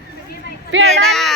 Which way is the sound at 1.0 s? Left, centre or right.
Centre.